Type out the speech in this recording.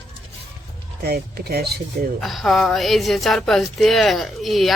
তাই পিঠা সিদ্ধ। হ্যাঁ, এই যে চারপাশ দিয়ে।